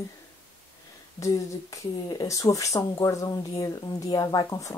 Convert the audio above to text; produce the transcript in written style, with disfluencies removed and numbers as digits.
De que a sua versão gorda um dia vai confrontar.